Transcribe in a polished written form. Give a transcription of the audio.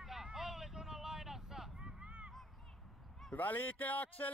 Olli, sun on laidassa! Hyvä liike, Akseli!